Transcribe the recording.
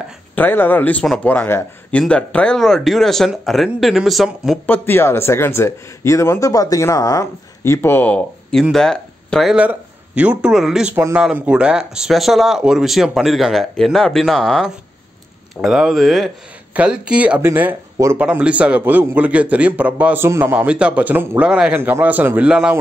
ட்ரைலரை release பண்ண போகிறாங்க. இந்த ட்ரைலரோட டியூரேஷன் 2 நிமிஷம் 36 செகண்ட்ஸு. இது வந்து பார்த்தீங்கன்னா இப்போது இந்த ட்ரைலர் யூடியூப்ல ரிலீஸ் பண்ணாலும் கூட ஸ்பெஷலாக ஒரு விஷயம் பண்ணியிருக்காங்க. என்ன அப்படின்னா, அதாவது கல்கி அப்படின்னு ஒரு படம் ரிலீஸ் ஆக போது உங்களுக்கே தெரியும். பிரபாஸும் நம்ம அமிதாப் பச்சனும் உலகநாயகன் கமலஹாசன் வில்லனாவும்.